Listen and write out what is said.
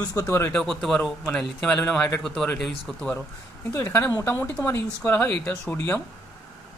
Use করতে পারো, এটাও করতে পারো, মানে lithium aluminium hydride করতে পারো, এটাও ইউজ করতে পারো। কিন্তু এখানে মোটামুটি তোমার ইউজ করা হয় এটা সোডিয়াম।